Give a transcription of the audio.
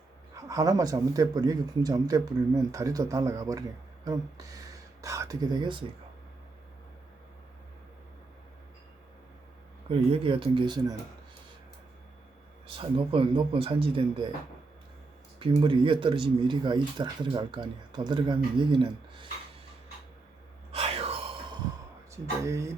하나만 잘못돼 버리면, 여기 콩 잘못돼 버리면 다리도 날아가 버리네. 그럼 다 어떻게 되겠어, 이거. 그리고 여기 같은 경우에는 높은 산지대인데 빗물이 이어 떨어지면 이리가 이리 다 들어갈 거 아니야. 다 들어가면 여기는 아이고 진짜.